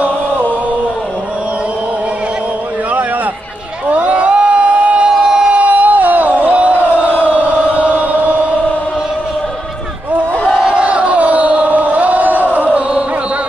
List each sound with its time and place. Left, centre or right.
3.9 s crowd: right
5.1 s a sound: centre
5.6 s crowd: right
7.3 s chant: left
10.7 s crowd: right